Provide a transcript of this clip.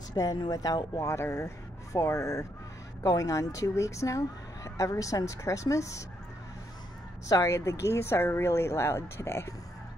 Been without water for going on 2 weeks now, ever since Christmas. Sorry, the geese are really loud today.